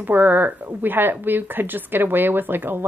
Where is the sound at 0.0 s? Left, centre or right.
Right.